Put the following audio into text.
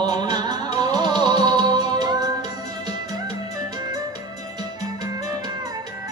ណាអូ។